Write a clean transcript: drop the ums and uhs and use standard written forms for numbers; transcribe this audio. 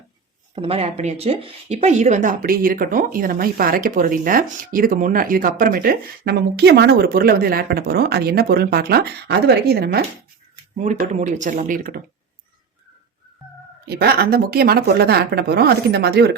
அந்த மாதிரி ஆட் பண்ணியாச்சு. இப்போ இது வந்து அப்படியே இருக்கட்டும். இதை நம்ம இப்போ அரைக்க போகிறது இல்லை. இதுக்கு அப்புறமேட்டு நம்ம முக்கியமான ஒரு பொருளை வந்து இதில் ஆட் பண்ண போகிறோம். அது என்ன பொருள்னு பார்க்கலாம். அது வரைக்கும் இதை நம்ம மூடி போட்டு மூடி வச்சிடலாம். அப்படியே இருக்கட்டும். இப்போ அந்த முக்கியமான பொருளை தான் ஆட் பண்ண போகிறோம். அதுக்கு இந்த மாதிரி ஒரு